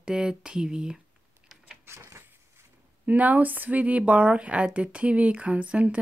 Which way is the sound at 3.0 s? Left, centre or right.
Right.